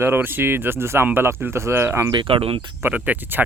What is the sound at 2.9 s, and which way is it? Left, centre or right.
Speech, right.